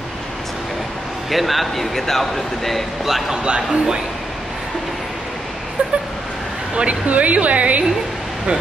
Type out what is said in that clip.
It's okay. Get Matthew, get the outfit of the day. Black on black on white. Who are you wearing?